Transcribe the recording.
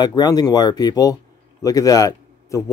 Grounding wire, people. Look at that. The